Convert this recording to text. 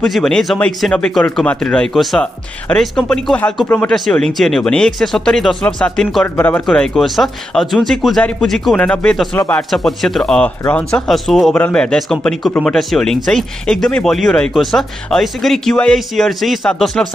पुँजी भने जम्मा 190 करोडको मात्रै रहेको छ। र यस कम्पनीको हालको promoter share holding चाहिँ हेर्ने हो भने 170.73 करोड बराबरको रहेको छ, जुन चाहिँ कुल जारी पुँजीको 89.86% रहन्छ। सो ओभरअलमा हेर्दा यस कम्पनीको promoter share holding चाहिँ एकदमै बलियो रहेको छ। यसै गरी क्युआइआई सेयर चाहिँ 7.